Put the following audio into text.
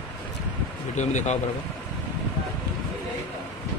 Video में दिखाओ बराबर।